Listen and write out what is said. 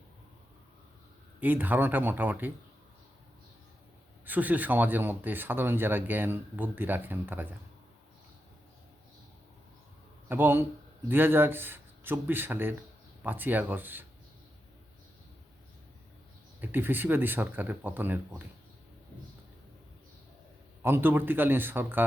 এই ধারণাটা মোটামুটি সুশীল সমাজের মধ্যে সাধারণ যারা জ্ঞান বুদ্ধি রাখেন তারা জানেন। এবং 2024 সালের 5ই আগস্ট একটি ফেসিবাদী সরকারের পতনের পরে অন্তর্বর্তীকালীন সরকার।